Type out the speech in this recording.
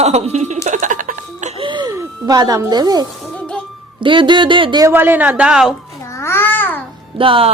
বাদাম দেবে? দে দে দে দে বলে না, দাও দাও।